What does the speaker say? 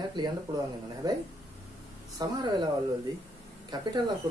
ලියන්න පුළුවන් වෙනවා. හැබැයි සමහර වෙලාවල් වලදී කැපිටල් අකුරු.